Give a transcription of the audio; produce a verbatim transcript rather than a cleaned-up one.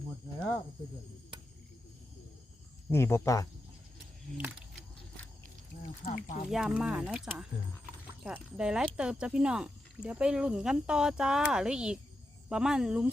หมดแล้วไปเดือด นี่บ่ป่า สียามมาเนาะจ้ะ ก็ได้หลายเติบจ้ะพี่น้อง เดี๋ยวไปลุ่นกันต่อจ้าหรืออีกประมาณหลุม